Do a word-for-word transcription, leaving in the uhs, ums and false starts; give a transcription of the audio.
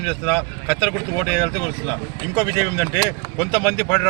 చేస్తున్నా, కత్తెర గుర్తు ఓటు వేయాల్సి వస్తున్నా. ఇంకో విషయం ఏంటంటే కొంతమంది పడి.